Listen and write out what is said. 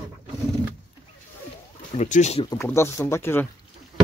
Wyczyścić, to burdasy są takie, że.